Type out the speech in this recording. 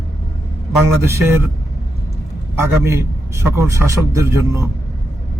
বাংলাদেশের আগামী সকল শাসকদের জন্য।